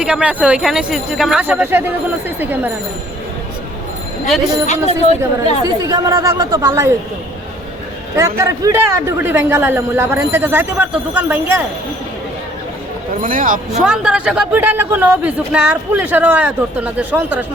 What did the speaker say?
Camera আছে ওইখানে, CC camera. আশেপাশে এদিকে কোনো সিসি ক্যামেরা নেই, এদিকে কোনো সিসি ক্যামেরা নেই। সিসি ক্যামেরা থাকলে তো ভালোই হইতো। একবারে পিড়ে আড্ডি গুডি ভেঙ্গা লাইলাম, আবার এন থেকে যাইতে পারতো দোকান ভেঙ্গে। তার মানে আপনার সন্ত্রাসে পিটাইলে কোনো অভিযোগ নাই, আর পুলিশেরও আয়া ধরতো না যে সন্ত্রাস।